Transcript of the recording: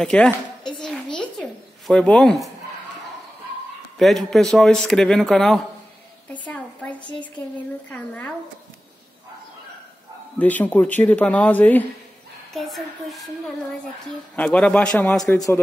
É que é? Esse vídeo foi bom? Pede pro pessoal se inscrever no canal. Pessoal, pode se inscrever no canal. Deixa um curtido aí pra nós aí. Deixa um curtido pra nós aqui. Agora baixa a máscara de soldado.